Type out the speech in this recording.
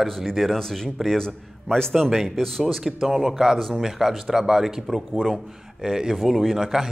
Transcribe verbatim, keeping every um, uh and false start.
Lideranças de empresa, mas também pessoas que estão alocadas no mercado de trabalho e que procuram é, evoluir na carreira.